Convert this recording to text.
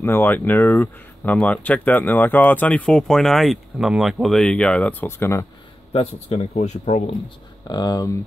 And they're like, no. And I'm like, check that. And they're like, oh, it's only 4.8. And I'm like, well, there you go. That's what's gonna cause you problems.